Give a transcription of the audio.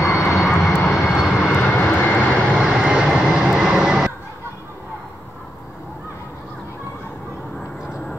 (no speech)